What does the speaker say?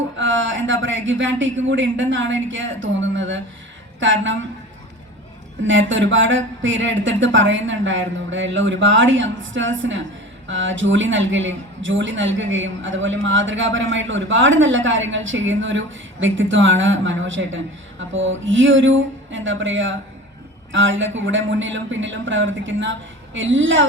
എന്താ പറയുക, give and ടേക്കും കൂടി ഉണ്ടെന്നാണ് എനിക്ക് തോന്നുന്നത്. കാരണം നേരത്തെ ഒരുപാട് പേര് എടുത്തെടുത്ത് പറയുന്നുണ്ടായിരുന്നു, ഇവിടെയുള്ള ഒരുപാട് യങ്സ്റ്റേഴ്സിന് ജോലി നൽകുകയും അതുപോലെ മാതൃകാപരമായിട്ടുള്ള ഒരുപാട് നല്ല കാര്യങ്ങൾ ചെയ്യുന്ന ഒരു വ്യക്തിത്വമാണ് മനോജ് ഏട്ടൻ. അപ്പോൾ ഈ ഒരു എന്താ പറയുക, ആളുടെ കൂടെ മുന്നിലും പിന്നിലും പ്രവർത്തിക്കുന്ന എല്ലാവരും.